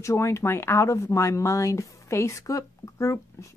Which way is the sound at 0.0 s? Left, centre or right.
Left.